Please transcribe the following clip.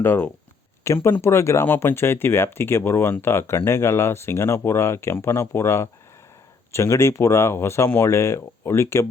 ಕೆಂಪನಪುರ ಗ್ರಾಮ ಪಂಚಾಯಿತಿ ವ್ಯಾಪ್ತಿಗೆ ಬರುವಂಥ ಕಣ್ಣೇಗಾಲ, ಸಿಂಗನಪುರ, ಕೆಂಪನಪುರ, ಚಂಗಡಿಪುರ, ಹೊಸಮೋಳೆ, ಒಳಿಕೆ.